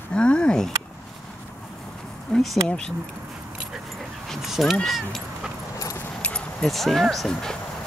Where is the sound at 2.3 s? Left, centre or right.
Centre.